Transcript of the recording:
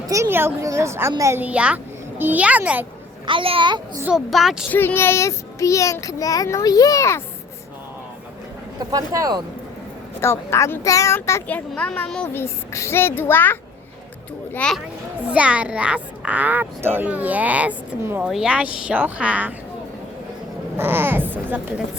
Ty mnie oglądasz, Amelia i Janek, ale zobacz, czy nie jest piękne, no jest. To Panteon. To Panteon, tak jak mama mówi, skrzydła, które zaraz, a to jest moja siocha. Są za plecami.